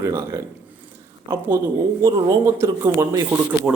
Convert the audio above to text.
கூறினார்கள். அப்போது ஒவ்வொரு ரோமத்திற்கும் வன்மை கொடுக்கப்படும்.